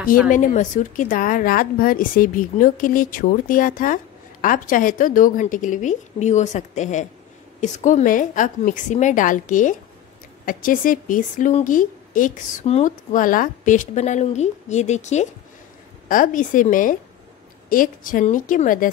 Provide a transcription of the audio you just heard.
ये मैंने मसूर की दाल रात भर इसे भीगने के लिए छोड़ दिया था। आप चाहे तो 2 घंटे के लिए भी भिगो सकते हैं। इसको मैं अब मिक्सी में डाल के अच्छे से पीस लूँगी, एक स्मूथ वाला पेस्ट बना लूँगी। ये देखिए, अब इसे मैं एक छन्नी की मदद